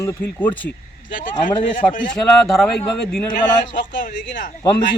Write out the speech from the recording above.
Feel করছি। আমরা যে শর্ট পিচ খেলা ধারাবাহিকভাবে দিনের বেলায় কম বেশি।